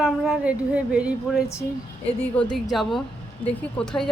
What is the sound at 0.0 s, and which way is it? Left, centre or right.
Speech, centre.